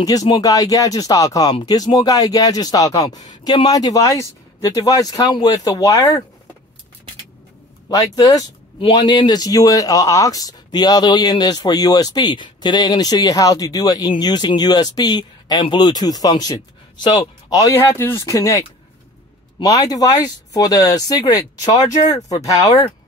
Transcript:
GizmoGuyGadgets.com. GizmoGuyGadgets.com. Get my device. The device comes with the wire like this. One end is aux, the other end is for USB. Today I'm going to show you how to do it in using USB and Bluetooth function. So all you have to do is connect my device for the cigarette charger for power.